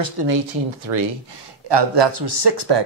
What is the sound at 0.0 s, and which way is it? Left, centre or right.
Speech, right.